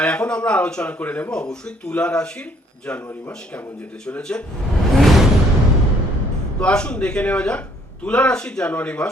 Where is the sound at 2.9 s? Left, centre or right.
Left.